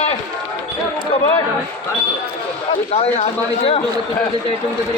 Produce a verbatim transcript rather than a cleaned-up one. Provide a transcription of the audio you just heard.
બાવીસ, ત્રેવીસ, ચોવીસ, પચીસ, છવ્વીસ, સત્યાવીસ, ઓગણત્રીસ.